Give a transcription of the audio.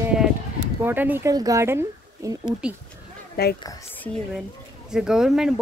At Botanical Garden in Ooty. Like, see, man, it's a government.